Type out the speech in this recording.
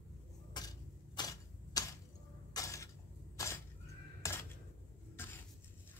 (no speech)